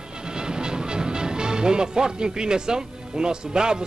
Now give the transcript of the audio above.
Com uma forte inclinação, o nosso bravo